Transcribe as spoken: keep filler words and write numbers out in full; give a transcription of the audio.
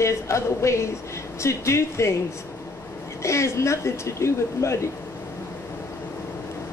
There's other ways to do things. It has nothing to do with money.